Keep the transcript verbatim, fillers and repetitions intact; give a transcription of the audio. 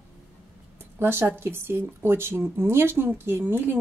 Лошадки все очень нежненькие, миленькие.